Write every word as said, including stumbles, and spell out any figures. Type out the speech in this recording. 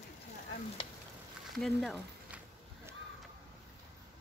Ganda oh.